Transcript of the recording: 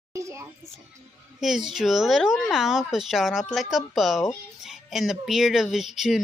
His droll little mouth was drawn up like a bow, and the beard of his chin